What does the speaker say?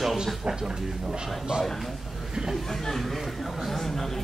Shelves are full, don't even know shelves.